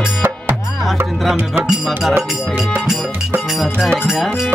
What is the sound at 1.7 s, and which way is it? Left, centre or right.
Music, centre.